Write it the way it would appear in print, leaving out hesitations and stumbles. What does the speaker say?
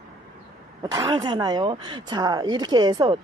다 알잖아요. 자, 이렇게 해서.